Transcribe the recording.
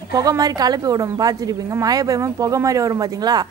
புகை மாதிரி கலப்பி விடும், பார்த்துருப்பீங்க. மாயப்பயமாக புகை மாதிரி வரும் பார்த்தீங்களா?